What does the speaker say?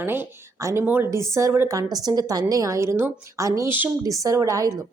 Anumol deserved contestant തന്നെയായിരുന്നു. അനീഷും deserved ആയിരുന്നു.